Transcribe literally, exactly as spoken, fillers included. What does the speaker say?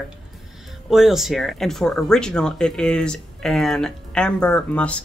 Oils here, and for original, it is an amber musk.